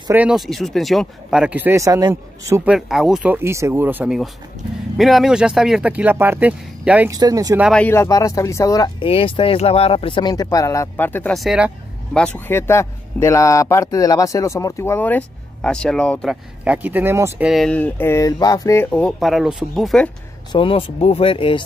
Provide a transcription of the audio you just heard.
Frenos y suspensión para que ustedes anden súper a gusto y seguros, amigos. Miren, amigos, ya está abierta aquí la parte. Ya ven que ustedes mencionaba ahí las barras estabilizadoras. Esta es la barra precisamente para la parte trasera. Va sujeta de la parte de la base de los amortiguadores hacia la otra. Aquí tenemos el bafle o para los subwoofer. Son unos subwoofer.